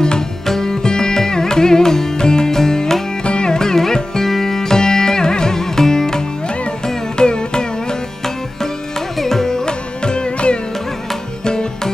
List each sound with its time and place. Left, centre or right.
0.5 s music: centre
3.3 s music: left
9.2 s carnatic music: centre
9.7 s music: left